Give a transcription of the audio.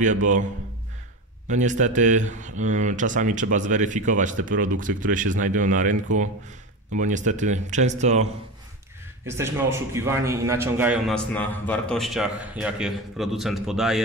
Bo no niestety czasami trzeba zweryfikować te produkty, które się znajdują na rynku, no bo niestety często jesteśmy oszukiwani i naciągają nas na wartościach, jakie producent podaje.